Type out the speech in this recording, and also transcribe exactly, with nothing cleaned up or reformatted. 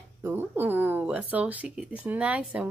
Ooh, so she is nice and